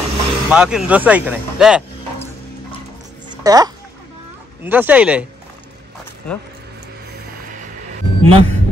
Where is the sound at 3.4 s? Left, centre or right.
Centre.